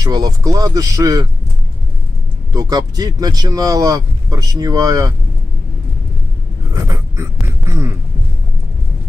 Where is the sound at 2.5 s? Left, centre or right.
Centre.